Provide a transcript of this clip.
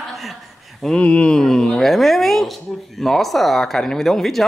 É mesmo, hein? Nossa, a Karina me deu um vídeo.